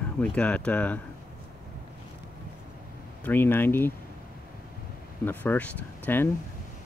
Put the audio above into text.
We got 390 in the first 10.